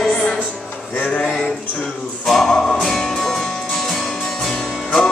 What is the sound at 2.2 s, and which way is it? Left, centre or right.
Music, centre.